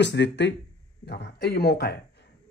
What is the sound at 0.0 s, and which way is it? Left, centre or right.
Speech, left.